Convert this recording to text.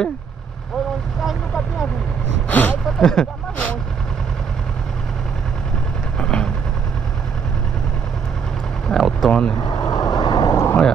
Foi longe, que a gente nunca tinha visto. Aí foi pra lugar mais longe. É o Tony. Olha.